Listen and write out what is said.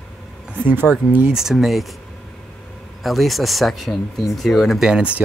The theme park needs to make at least a section themed to an abandoned steel.